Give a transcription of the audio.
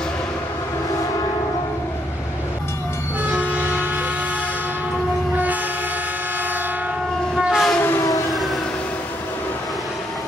(no speech)